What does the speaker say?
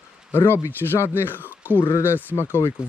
Robić żadnych kurde smakołyków.